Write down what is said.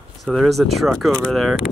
So there is a truck over there.